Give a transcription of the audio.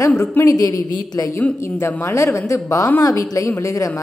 ருக்மிணி தேவி வீட்லையும் இந்த மலர் வந்து பாமா வீட்லையும் விழுகிற.